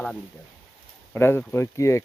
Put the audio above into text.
চালান দিতে হবে। ওটা কি?